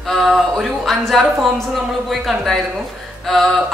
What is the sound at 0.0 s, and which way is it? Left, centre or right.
A woman's voice, centre.